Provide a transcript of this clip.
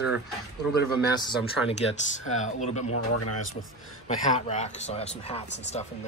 A little bit of a mess as I'm trying to get a little bit more organized with my hat rack. So I have some hats and stuff in